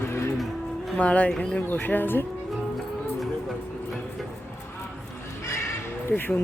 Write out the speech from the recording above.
মারা এখানে বসে আছে। খুব।